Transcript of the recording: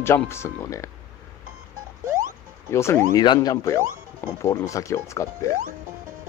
ジャンプするのね。要するに二段ジャンプよ。このポールの先を使って。